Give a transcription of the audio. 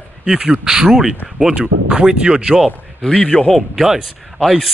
If you truly want to quit your job, leave your home. Guys, I